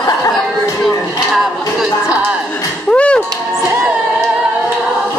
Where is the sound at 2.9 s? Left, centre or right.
Centre.